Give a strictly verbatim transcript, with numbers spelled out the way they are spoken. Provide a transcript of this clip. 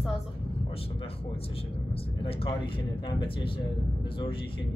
سازو. خوش خود چه شده مثلا. الا کاری کنه تا به چش به زورجی کنی.